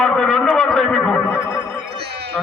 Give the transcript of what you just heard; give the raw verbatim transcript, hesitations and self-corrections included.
పడతాయి, రెండు పడతాయి మీకు.